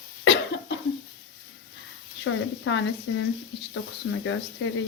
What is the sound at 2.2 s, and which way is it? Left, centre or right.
Speech, left.